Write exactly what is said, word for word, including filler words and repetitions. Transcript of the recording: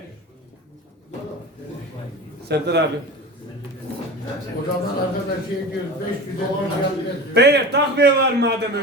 Serdar abi. O zaman arkadaş şey diyor, beş yüze düz yap. Beyler takviye var madem.